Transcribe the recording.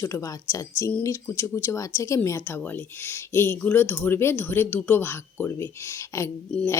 ছোটো বাচ্চা, চিংড়ির কুচো কুচো বাচ্চাকে মেথা বলে। এইগুলো ধরবে, ধরে দুটো ভাগ করবে। এক।